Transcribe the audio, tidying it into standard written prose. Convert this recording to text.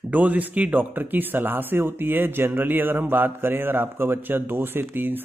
Dose इसकी doctor की सलाह से होती है। जनरली अगर हम बात करें, अगर आपका बच्चा 2 से 3